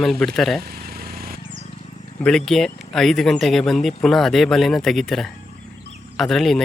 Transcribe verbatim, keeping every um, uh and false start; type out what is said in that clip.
ಆಮೇಲೆ ಬಿಡ್ತಾರೆ. ಬೆಳಿಗ್ಗೆ ಐದು ಗಂಟೆಗೆ ಬಂದು ಪುನಃ ಅದೇ ಬಲೆನ ತೆಗಿತಾರೆ. ಅದರಲ್ಲಿ.